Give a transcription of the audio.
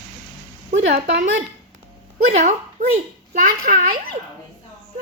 อุ้ยเดี๋ยวตอนมืด อุ้ยเดี๋ยวอุ้ยร้านขายอุ้ย